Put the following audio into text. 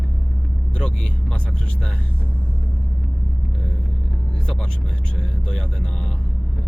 Drogi masakryczne. Zobaczymy, czy dojadę na